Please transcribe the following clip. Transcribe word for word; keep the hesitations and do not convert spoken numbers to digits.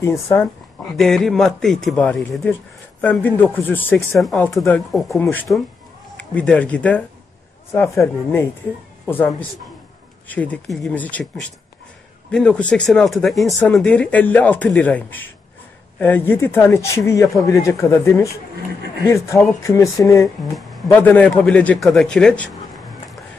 İnsan değeri madde itibariyledir. Ben bin dokuz yüz seksen altıda okumuştum bir dergide. Zafer mi neydi? O zaman biz şeydik, ilgimizi çekmişti. bin dokuz yüz seksen altıda insanın değeri elli altı liraymış. E, yedi tane çivi yapabilecek kadar demir, bir tavuk kümesini badana yapabilecek kadar kireç,